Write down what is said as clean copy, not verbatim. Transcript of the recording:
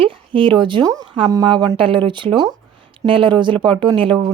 ఈరోజు అమ్మ వంటల రుచులు నెల రోజుల పాటు నిలవ.